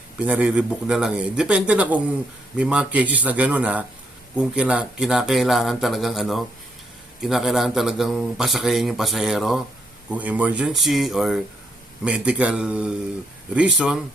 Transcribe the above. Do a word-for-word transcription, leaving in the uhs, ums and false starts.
Pinare-rebook na lang eh. Depende na kung may mga cases na gano'n ha, kung kina, kinakailangan talagang ano, kinakailangan talagang pasakayin yung pasahero, kung emergency or medical reason.